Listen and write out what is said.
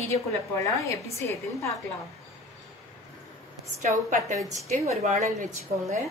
வீடியோக்குள்ளே போகலாம், எப்படி செய்யுதுன்னு பார்க்கலாம். ஸ்டவ் பற்ற வச்சுட்டு ஒரு வாணல் வச்சுக்கோங்க.